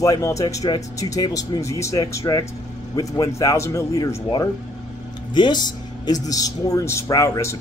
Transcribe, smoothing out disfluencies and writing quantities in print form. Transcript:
Light malt extract, 2 tablespoons yeast extract with 1,000 milliliters water. This is the Sporn Sprout recipe.